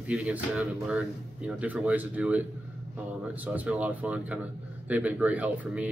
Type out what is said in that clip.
Compete against them and learn, different ways to do it. So it's been a lot of fun. Kind of, they've been great help for me.